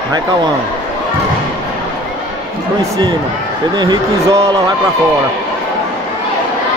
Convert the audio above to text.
Vai Cauã. Ficou em cima. Pedro Henrique isola, vai pra fora.